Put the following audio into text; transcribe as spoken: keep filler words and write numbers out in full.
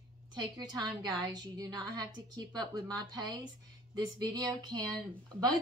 Take your time, guys. You do not have to keep up with my pace. This video can, both